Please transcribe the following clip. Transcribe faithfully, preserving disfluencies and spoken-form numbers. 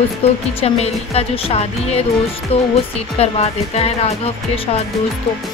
दोस्तों कि चमेली का जो शादी है दोस्तों वो सीट करवा देता है राघव के साथ दोस्तों।